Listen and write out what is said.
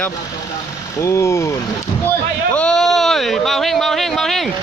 ครับ ปูน โอ้ย เบาแฮง เบาแฮง เบาแฮง